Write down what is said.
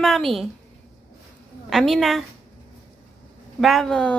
Mommy. Amina. Bravo.